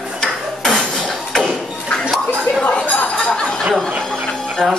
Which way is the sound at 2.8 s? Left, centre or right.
Left.